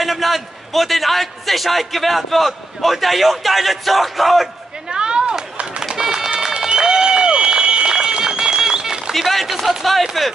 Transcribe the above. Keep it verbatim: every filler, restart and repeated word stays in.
Einem Land, wo den Alten Sicherheit gewährt wird und der Jugend eine Zukunft! Genau! Die Welt ist verzweifelt.